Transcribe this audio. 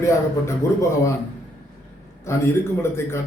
இப்படியாகப்பட்ட குரு பகவான் தான் இருக்கும் இடத்தை.